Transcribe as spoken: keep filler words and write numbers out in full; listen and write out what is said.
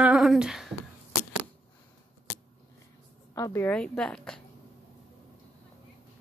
I'll be right back.